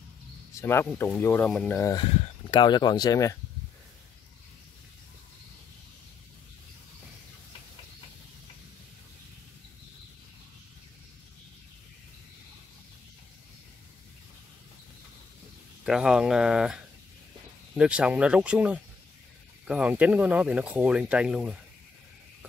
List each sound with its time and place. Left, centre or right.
0.6 s speech: centre
15.8 s speech: centre